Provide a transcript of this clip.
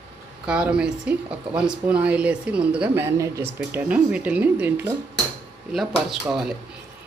కారం వేసి ఒక 1 స్పూన్ ఆయిల్ వేసి ముందుగా మ్యారినేట్ చేసి పెట్టాను. వీటిల్ని దీంట్లో ఇలా పరుచుకోవాలి.